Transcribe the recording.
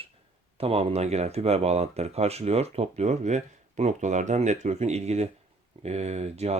Tamamından gelen fiber bağlantıları karşılıyor, topluyor ve bu noktalardan network'ün ilgili cihaz.